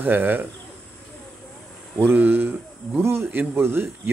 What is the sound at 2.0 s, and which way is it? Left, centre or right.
Speech, right.